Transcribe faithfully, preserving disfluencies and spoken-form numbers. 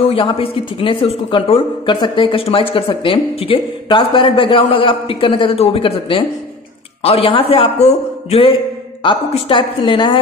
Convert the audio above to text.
यहाँ पे इसकी थिकनेस है उसको कंट्रोल कर सकते हैं, कस्टमाइज कर सकते हैं, ठीक है। ट्रांसपेरेंट बैकग्राउंड अगर आप टिक करना चाहते हैं तो वो भी कर सकते हैं। और यहाँ से आपको जो है आपको किस टाइप से लेना है।